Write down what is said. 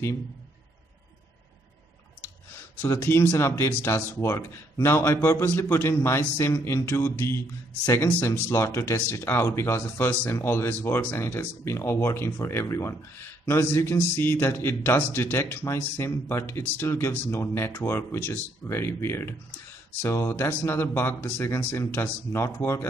Theme. So the themes and updates does work. Now I purposely put in my SIM into the second SIM slot to test it out because the first SIM always works and it has been all working for everyone. Now as you can see that it does detect my SIM, but it still gives no network, which is very weird. So that's another bug. The second SIM does not work.